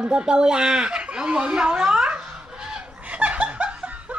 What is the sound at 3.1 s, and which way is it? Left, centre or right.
Snicker, right.